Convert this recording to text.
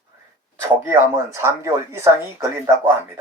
초기암은 3개월 이상이 걸린다고 합니다.